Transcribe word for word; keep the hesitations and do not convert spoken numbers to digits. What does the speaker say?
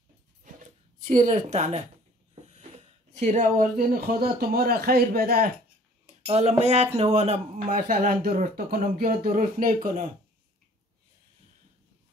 سیر تنه سیر آوردین، خدا تو ما را خیر بده. حالا ما یک نوانه مثلا درست کنم یا درست نکنم.